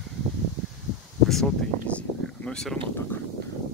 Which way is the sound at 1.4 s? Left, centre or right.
Left.